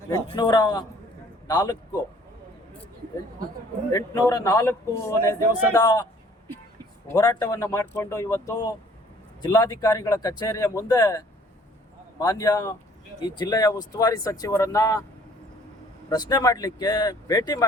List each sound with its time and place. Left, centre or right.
0.1 s speech: centre
3.9 s speech: centre
7.1 s speech: centre
12.2 s speech: centre
16.0 s speech: centre